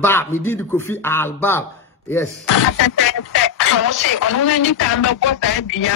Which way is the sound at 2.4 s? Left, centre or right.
Left.